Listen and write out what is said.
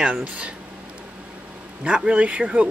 Not really sure who it